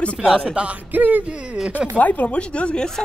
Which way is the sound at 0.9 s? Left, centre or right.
Right.